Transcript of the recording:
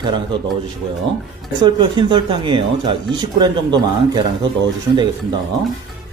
계량해서 넣어주시고요. 백설표 흰설탕이에요. 자, 20g 정도만 계량해서 넣어주시면 되겠습니다.